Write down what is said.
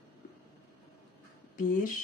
1.